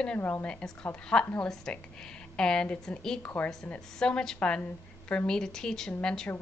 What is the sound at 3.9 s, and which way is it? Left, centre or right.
A woman's voice, centre.